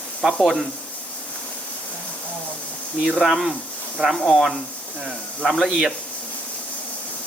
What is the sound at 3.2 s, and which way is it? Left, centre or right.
Speech, centre.